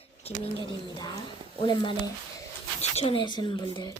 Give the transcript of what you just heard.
김민결입니다. 오랜만에 추천해주신 분들.